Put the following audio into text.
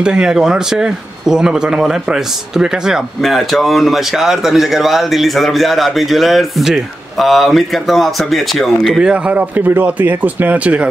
हैं यहाँ के ऑनर से, वो हमें बताने वाले हैं प्राइस। तो भैया कैसे हैं आप? मैं अच्छा हूँ, नमस्कार। तनुज अग्रवाल, दिल्ली सदर बाजार, आरबी ज्वेलर्स जी। उम्मीद करता हूँ आप सब भी अच्छे होंगे। तो भैया हर आपकी वीडियो आती है कुछ नया चीज दिखा।